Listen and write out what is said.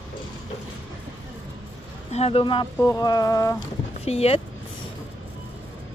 هذوما pour fillettes.